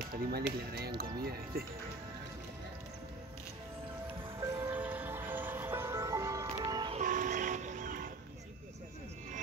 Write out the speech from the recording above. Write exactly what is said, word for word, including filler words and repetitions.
Los animales le traían comida, ¿viste?